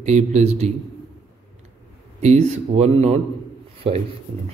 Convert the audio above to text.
A plus D is 105.